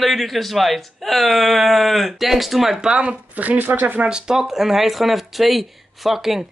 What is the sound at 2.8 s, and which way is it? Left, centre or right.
Speech, right.